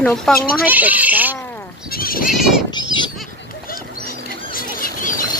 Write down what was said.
ขนมปังมาให้เป็ดจ้า